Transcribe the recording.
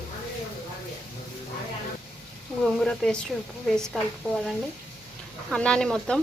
గోంగూర paste, ఉప్పు వేసి కలుపుకోవాలండి. అన్నాన్ని మొత్తం.